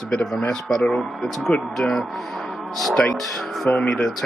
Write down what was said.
A bit of a mess, but it's a good state for me to